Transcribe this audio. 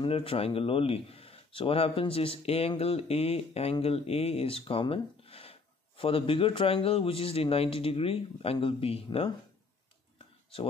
Triangle only. So what happens is A angle A angle A is common. For the bigger triangle, which is the 90 degree, angle B, no? So